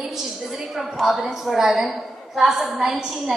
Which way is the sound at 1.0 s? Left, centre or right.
Centre.